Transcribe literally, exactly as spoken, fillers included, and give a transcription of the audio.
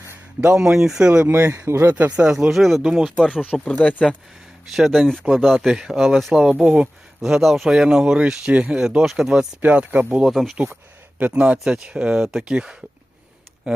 Дав мені сили, ми вже це все зложили. Думав спершу, що прийдеться ще день складати, але слава Богу, згадав, що я на горищі е, дошка двадцять п'ять, було там штук п'ятнадцять е, таких.